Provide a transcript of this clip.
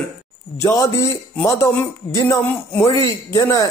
ஜாதி, மதம், இனம், மொழி என